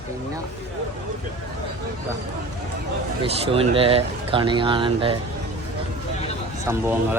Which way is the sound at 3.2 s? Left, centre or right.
Centre.